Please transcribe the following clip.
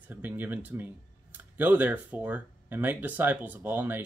Have been given to me. Go therefore and make disciples of all nations.